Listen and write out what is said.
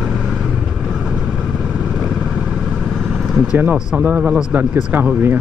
Não tinha noção da velocidade que esse carro vinha.